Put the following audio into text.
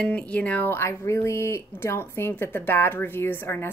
You know, I really don't think that the bad reviews are